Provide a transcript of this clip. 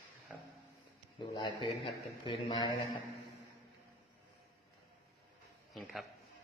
ครับ ดูลายพื้นครับเป็นพื้นไม้นะครับ นี่ครับ